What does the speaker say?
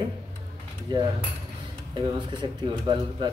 Ya ahí vemos que se activó el.